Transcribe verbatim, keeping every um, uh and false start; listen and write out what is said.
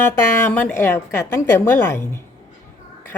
ตามันแอบกัดตั้งแต่เมื่อไหร่เนี่ย